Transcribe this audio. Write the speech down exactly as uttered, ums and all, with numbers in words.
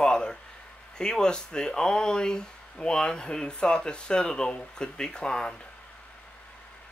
Father. He was the only one who thought the Citadel could be climbed.